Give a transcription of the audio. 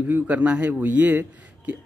Review करना है वो ये कि।